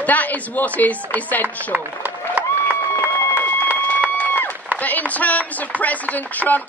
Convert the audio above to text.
That is what is essential. But in terms of President Trump.